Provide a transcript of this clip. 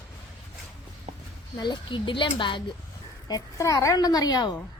നല്ല കിടിലൻ ബാഗ്. എത്ര അറയുണ്ടെന്നറിയാവോ?